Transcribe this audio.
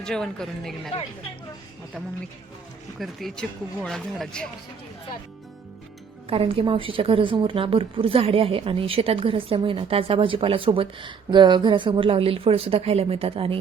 जेवण करून निघणार आहे. आता मम्मी करते चिक्कू गोळा झाडाची. कारण की मावशीच्या घरासमोर ना भरपूर झाडे आहे आणि शेतात घर असल्यामुळे ना ताजा भाजीपालासोबत घरासमोर लावलेली फळंसुद्धा खायला मिळतात आणि.